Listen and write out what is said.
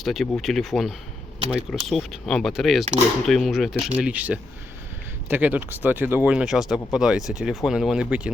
Кстати, був телефон Microsoft. А, батарея здулась, ну то йому вже те, що не лічиться. Таке тут, кстати, довольно часто попадається телефони, але вони биті.